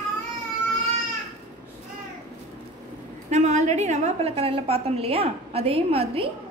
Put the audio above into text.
நம்ம ஆல்ரெடி நவாப்பழ கலரில் பார்த்தோம் இல்லையா, அதே மாதிரி.